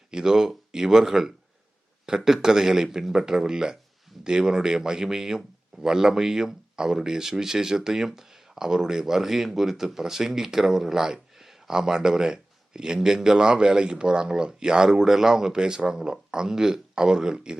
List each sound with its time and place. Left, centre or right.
0.1 s speech: centre